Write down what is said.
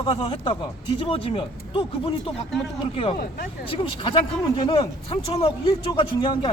가서 했다가 뒤집어지면 또 그분이 또 바꾸면 또 그렇게 하고, 지금 가장 큰 문제는 3천억 1조가 중요한 게.